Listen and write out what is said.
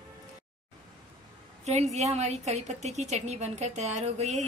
Friends, ये हमारी करी पत्ते की चटनी बनकर तैयार हो गई है।